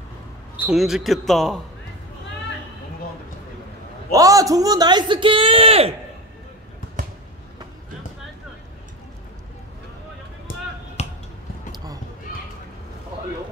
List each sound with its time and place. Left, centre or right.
0.6 s a man's voice: centre
4.1 s speech: centre
11.0 s a sound: left